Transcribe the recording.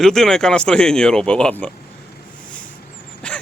Людина, яка настроєння робить, ладно.